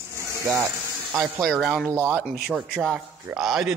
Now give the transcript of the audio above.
That I play around a lot in short track. I did.